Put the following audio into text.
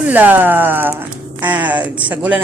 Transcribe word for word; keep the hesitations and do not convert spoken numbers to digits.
Ah, sagulan.